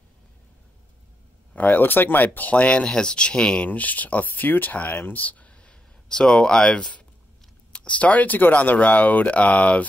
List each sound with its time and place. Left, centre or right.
1.5 s speech: left
3.6 s speech: left